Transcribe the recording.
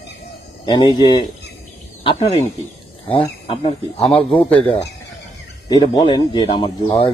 এনে যে আপনার এই কি? হ্যাঁ, আপনার কি? আমার জুত এটা। এটা বলেন যে এটা আমার জুত।